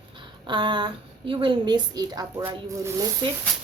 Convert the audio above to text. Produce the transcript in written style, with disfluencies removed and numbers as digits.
You will miss it আপুরা, you will miss it.